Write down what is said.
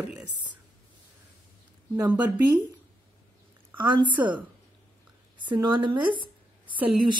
Number B, answer. Synonym is solution.